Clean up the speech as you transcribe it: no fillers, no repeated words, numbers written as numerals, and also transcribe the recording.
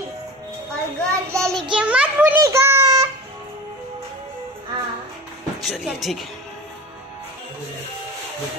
और गोल लेके मत भूलिएगा। चलिए ठीक है।